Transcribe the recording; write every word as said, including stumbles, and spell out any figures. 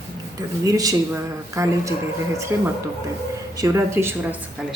ಅದು ವೀರಶೈವ ಕಾಲೇಜಿದೆ, ಹೆಸರೇ ಮರ್ತೋಗ್ತಾಯಿದೆ, ಶಿವರಾತ್ರೀಶ್ವರ ಕಾಲೇಜ್.